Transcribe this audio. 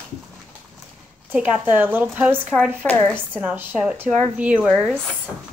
Take out the little postcard first and I'll show it to our viewers.